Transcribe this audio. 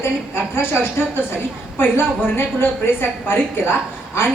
त्यांनी 1878 साली पहिला vernacular press act पारित केला आणि.